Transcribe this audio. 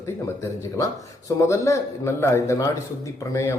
நம்ம தெரிஞ்சுக்கலாம். ஸோ முதல்ல நல்லா இந்த நாடி சுத்தி பிராணாயாமம்.